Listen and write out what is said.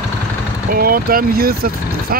Und dann hier ist das